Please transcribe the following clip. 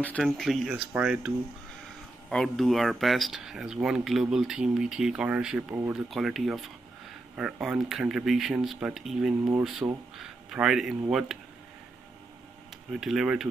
Constantly aspire to outdo our best. As one global team, we take ownership over the quality of our own contributions, but even more so, pride in what we deliver to.